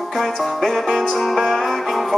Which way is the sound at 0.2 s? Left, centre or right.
Centre.